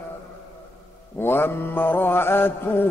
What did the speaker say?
وَامْرَأَتُهُ.